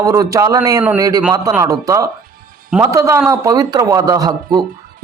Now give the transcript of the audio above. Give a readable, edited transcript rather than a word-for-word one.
ಅವರು ಚಾಲನೆಯನ್ನು ನೀಡಿ ಮಾತನಾಡುತ್ತಾ, ಮತದಾನ ಪವಿತ್ರವಾದ ಹಕ್ಕು.